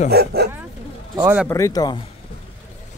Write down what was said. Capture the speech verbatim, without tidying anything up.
Hola, perrito.